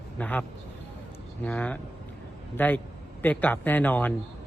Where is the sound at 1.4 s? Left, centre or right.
Centre.